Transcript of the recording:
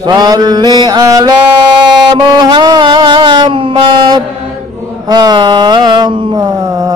Sholli ala Muhammad Muhammad.